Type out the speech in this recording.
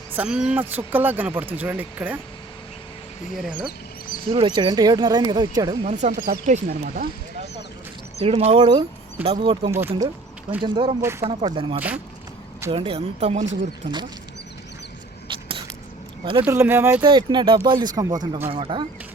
సన్న చుక్కలా కనపడుతుంది చూడండి ఇక్కడే ఈ ఏరియాలో. సూర్యుడు వచ్చాడు, అంటే 7:30 అయింది కదా వచ్చాడు, మనసు అంతా కప్పేసింది అనమాట. సూర్యుడు మావాడు డబ్బు పట్టుకొని పోతుండు, కొంచెం దూరం పోతే కనపడ్డు అనమాట. చూడండి ఎంత మనసు గుర్తుందో. పల్లెటూరులో మేమైతే ఇట్నే డబ్బాలు తీసుకొని పోతుంటాం అనమాట.